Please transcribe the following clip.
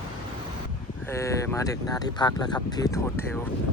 มาถึงหน้าที่พักแล้วครับพีทโฮเทล